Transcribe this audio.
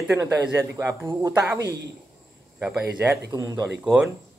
Itu utawi Zaid iku abu utawi bapak Zaid iku muntolikun.